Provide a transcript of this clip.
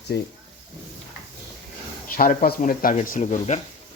যে 5.5 মনের টার্গেট ছিল গরুটার।